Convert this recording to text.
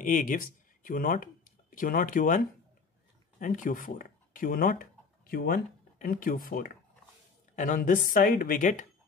A gives Q0, Q0, Q1 and Q4, Q0, Q1 and Q4. And on this side we get